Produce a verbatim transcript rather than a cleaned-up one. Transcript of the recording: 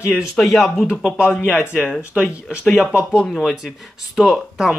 Что я буду пополнять, что, что я пополнил эти сто там.